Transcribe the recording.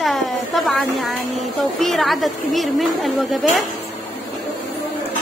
طبعا يعني توفير عدد كبير من الوجبات.